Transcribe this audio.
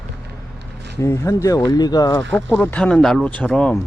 현재 원리가 거꾸로 타는 난로처럼.